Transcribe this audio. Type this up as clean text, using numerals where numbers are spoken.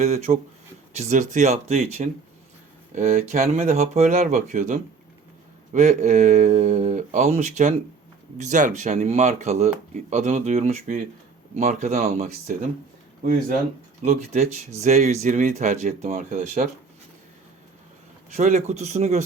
De çok cızırtı yaptığı için kendime de hoparlör bakıyordum. Ve almışken güzel bir şey, hani markalı, adını duyurmuş bir markadan almak istedim. Bu yüzden Logitech Z120'yi tercih ettim arkadaşlar. Şöyle kutusunu göstereyim.